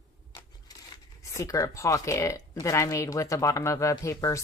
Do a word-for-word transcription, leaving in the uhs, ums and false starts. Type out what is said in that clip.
secret pocket that I made with the bottom of a paper.